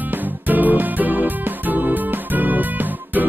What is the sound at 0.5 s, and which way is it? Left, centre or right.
Music, right.